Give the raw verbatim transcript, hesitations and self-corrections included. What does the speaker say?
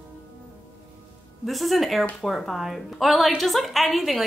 This is an airport vibe. Or like just like anything. Like